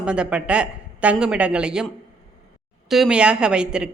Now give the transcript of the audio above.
சம்பந்தப்பட்ட தங்குமிடங்களையும் தூய்மையாக வைத்திருக்க.